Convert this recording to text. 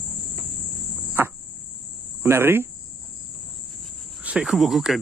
Ah. Kena ri? Sik ku bukukan.